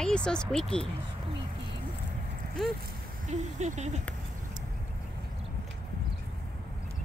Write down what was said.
Why are you so squeaky? Squeaking.